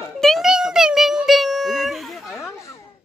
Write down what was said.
Ding ding ding ding ding.